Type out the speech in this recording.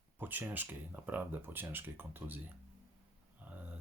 Po ciężkiej, naprawdę po ciężkiej kontuzji.